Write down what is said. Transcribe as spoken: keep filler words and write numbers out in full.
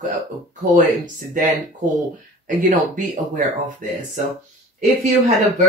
coincident, co, you know, be aware of this. So if you had a